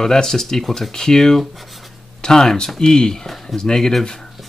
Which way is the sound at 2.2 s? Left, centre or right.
Centre.